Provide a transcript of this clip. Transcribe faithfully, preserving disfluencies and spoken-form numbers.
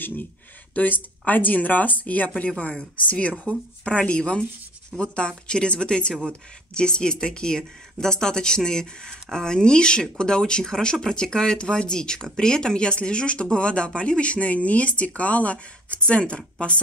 То есть один раз я поливаю сверху проливом, вот так, через вот эти вот, здесь есть такие достаточные а, ниши, куда очень хорошо протекает водичка. При этом я слежу, чтобы вода поливочная не стекала в центр посадки.